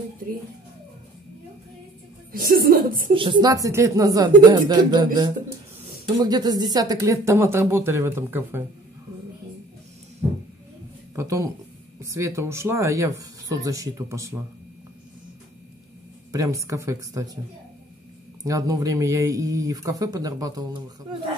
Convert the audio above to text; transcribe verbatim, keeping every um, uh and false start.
Три. шестнадцать. шестнадцать лет назад, да, да, да, да. Ну, мы где-то с десяток лет там отработали в этом кафе. Потом Света ушла, а я в соцзащиту пошла. Прям с кафе, кстати. Одно время я и в кафе подрабатывала на выходных.